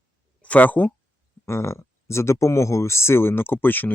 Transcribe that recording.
Феху за допомогою сили, накопиченої.